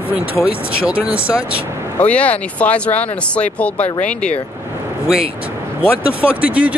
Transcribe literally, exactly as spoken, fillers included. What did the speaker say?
Delivering toys to children and such? Oh yeah, and he flies around in a sleigh pulled by reindeer. Wait, what the fuck did you just